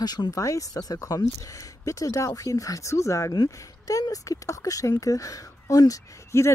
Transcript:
Schon weiß, dass er kommt, bitte da auf jeden Fall zusagen, denn es gibt auch Geschenke und jeder,